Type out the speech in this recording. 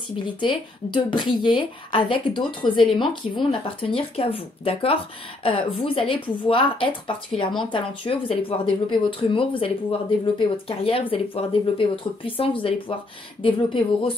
Possibilité de briller avec d'autres éléments qui vont n'appartenir qu'à vous, d'accord? Vous allez pouvoir être particulièrement talentueux, vous allez pouvoir développer votre humour, vous allez pouvoir développer votre carrière, vous allez pouvoir développer votre puissance, vous allez pouvoir développer vos ressources.